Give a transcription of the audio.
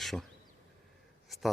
Що?